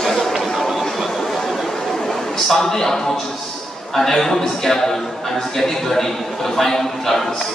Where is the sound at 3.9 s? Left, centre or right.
Centre.